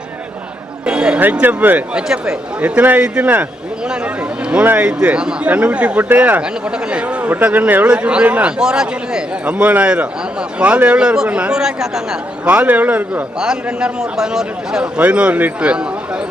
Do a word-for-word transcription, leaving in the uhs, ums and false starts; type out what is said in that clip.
HF. HF. எத்தனை ஆயிடுச்சுண்ணா? மூணாம். மூணாயிரத்து. கண்ணுக்குட்டி பொட்டையா? கண்ணு பொட்டை கண்ணு. பொட்டை கண்ணு. எவ்வளோ சொல்றீங்கண்ணா? ஐம்பது ரூபா சொல்லுது. ஐம்பதாயிரம். ஆமாம். பால் எவ்வளோ இருக்குண்ணா? முப்பது ரூபா கேட்காங்க. பால் எவ்வளோ இருக்கும்? பால் ரெண்டு நேரமும் ஒரு பதினோரு லிட்டர் சார். பதினோரு லிட்ரு.